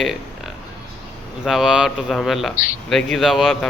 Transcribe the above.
যাওয়া একটু ঝামেলা, রেগি যাওয়া।